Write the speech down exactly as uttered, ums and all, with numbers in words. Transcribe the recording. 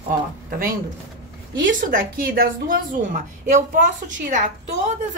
Ó, tá vendo? Isso daqui, das duas, uma. Eu posso tirar todas